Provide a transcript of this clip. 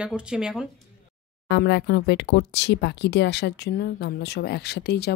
করছি আমি এখন। আমরা এখন ওয়েট করছি বাকিদের আসার জন্য, আমরা সব একসাথেই যাব।